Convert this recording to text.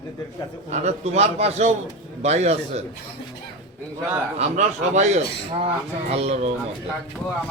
আরে তোমার পাশেও ভাই আছে, আমরা সবাই আছি আল্লাহর রহমতে। থাকবো।